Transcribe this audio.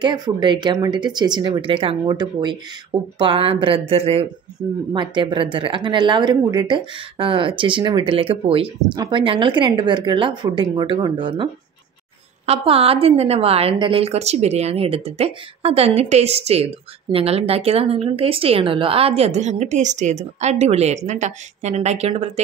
Food കഴിക്കാൻ വേണ്ടിയിട്ട് ചേച്ചീന്റെ വീട്ടിലേക്ക് അങ്ങോട്ട് പോയി. ഉപ്പ, ബ്രദറ്, മറ്റേ ബ്രദറ്, അങ്ങനെ എല്ലാവരും കൂടിയിട്ട് ചേച്ചീന്റെ വീട്ടിലേക്ക് പോയി. അപ്പോൾ ഞങ്ങൾക്ക് രണ്ടു പേർക്കുള്ള ഫുഡ് ഇങ്ങോട്ട് കൊണ്ടുവന്നു. അപ്പോൾ ആദ്യം തന്നെ വാഴന്റെ ഇലയിൽ കുറച്ച് ബിരിയാണി എടുത്തിട്ട് അതങ്ങ് ടേസ്റ്റ് ചെയ്തു. ഞങ്ങൾ ഉണ്ടാക്കിയതാണെങ്കിലും ടേസ്റ്റ് ചെയ്യണമല്ലോ. ആദ്യം അത് അങ്ങ് ടേസ്റ്റ് ചെയ്തു. അടിപൊളിയായിരുന്നു കേട്ടോ. ഞാൻ ഉണ്ടാക്കിയതുകൊണ്ട് പ്രത്യേക.